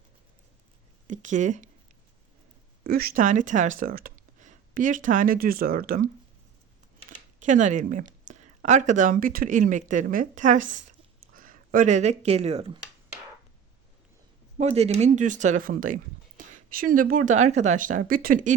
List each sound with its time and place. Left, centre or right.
1.0 s speech: right
2.8 s speech: right
7.4 s speech: right
14.6 s speech: right